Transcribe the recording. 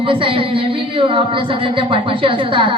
साहेब नेहमी आपल्या सगळ्यांच्या पाठीशी असतात.